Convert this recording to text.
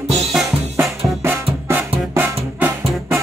(no speech)